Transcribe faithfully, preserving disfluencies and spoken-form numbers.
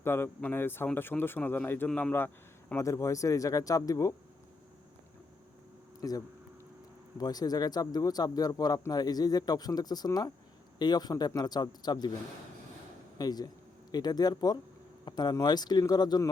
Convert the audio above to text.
তার মানে সাউন্ডটা সুন্দর শোনা যায় না। এই জন্য আমরা আমাদের ভয়েসের এই জায়গায় চাপ দিব। এই যে ভয়েসের জায়গায় চাপ দিব। চাপ দেওয়ার পর আপনারা এই যে এই যে একটা অপশন দেখতেছেন না, এই অপশনটা আপনারা চাপ চাপ দিবেন। এই যে এটা দেওয়ার পর আপনারা নয়েজ ক্লিন করার জন্য।